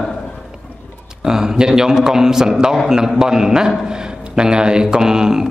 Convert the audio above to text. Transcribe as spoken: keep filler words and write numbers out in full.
ញាតិញោមកុំសន្តោសនឹងបុណ្យណា ហ្នឹងហើយកុំ។